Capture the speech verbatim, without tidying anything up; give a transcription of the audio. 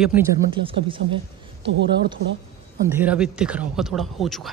अपनी German class का भी समय तो हो रहा है और थोड़ा अंधेरा भी दिख रहा होगा, थोड़ा हो चुका है।